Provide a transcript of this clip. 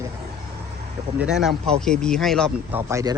เดี๋ยวผมจะแนะนำเพลา KB ให้รอบต่อไปเดี๋ยว